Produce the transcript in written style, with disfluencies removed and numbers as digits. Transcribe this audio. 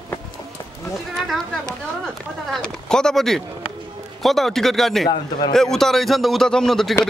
कतापट्टि कता हो टिकट काट्ने? ए उता रहेछ नि त, उता जाउँ न त टिकट।